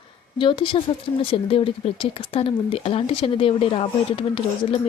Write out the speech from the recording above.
జ్యోతిష శాస్త్రంలో శనిదేవుడికి ప్రత్యేక స్థానం ఉంది. అలాంటి శనిదేవుడే రాబోయేటటువంటి రోజుల్లో మీ